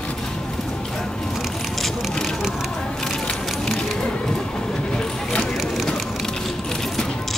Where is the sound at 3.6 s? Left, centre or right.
Centre.